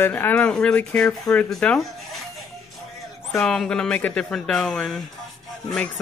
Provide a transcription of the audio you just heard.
But I don't really care for the dough, so I'm gonna make a different dough and make some.